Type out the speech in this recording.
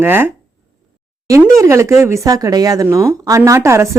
இந்தியர்களுக்கு விசா கிடையாதுன்னு அந்நாட்டு அரசு.